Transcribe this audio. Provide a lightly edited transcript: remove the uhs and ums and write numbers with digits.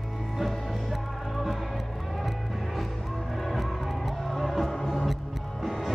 Just a shadow.